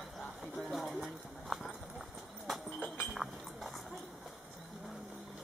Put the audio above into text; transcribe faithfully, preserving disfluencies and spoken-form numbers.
それからね、何かな。